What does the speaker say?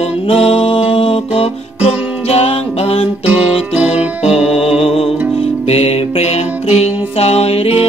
ងនគរក្រុមយ៉ាងបានទទួលពរពេលព្រះគ្រីស្ទសោយរា។